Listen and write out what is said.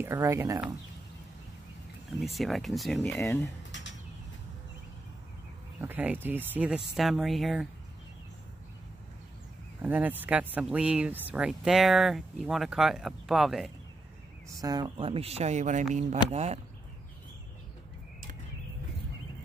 Oregano. Let me see if I can zoom you in. Okay, do you see the stem right here? And then it's got some leaves right there. You want to cut above it. So let me show you what I mean by that.